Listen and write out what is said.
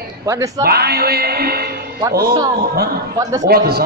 What the song? Bae we. What the song? Huh? What the song? What the song?